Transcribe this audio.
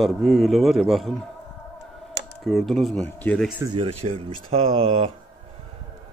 Böyle var ya, bakın. Gördünüz mü? Gereksiz yere çevrilmiş. Ta.